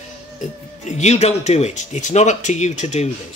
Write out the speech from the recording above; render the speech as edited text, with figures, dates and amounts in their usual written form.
You don't do it. It's not up to you to do this.